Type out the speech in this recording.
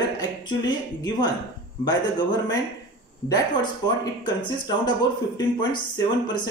Actually given by the government. That hotspot, it consists around about 15.7%